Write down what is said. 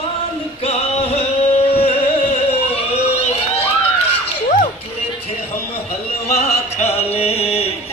का है, निकले थे हम हलवा खाने।